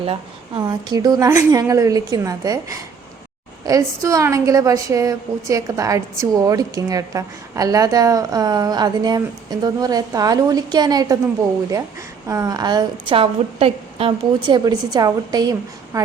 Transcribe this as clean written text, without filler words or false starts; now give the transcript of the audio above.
കിടു എന്നാണ് ഞങ്ങൾ വിളിക്കുന്നത്. എൽസു ആണെങ്കിൽ പക്ഷേ പൂച്ചയൊക്കെ അടിച്ച് ഓടിക്കും കേട്ടോ. അല്ലാതെ അതിനെ എന്തോന്ന് പറയുക, താലോലിക്കാനായിട്ടൊന്നും പോവില്ല. അത് പൂച്ചയെ പിടിച്ച് ചവിട്ടയും.